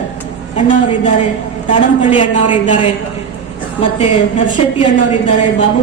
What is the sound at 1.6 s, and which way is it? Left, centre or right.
A woman's voice, left.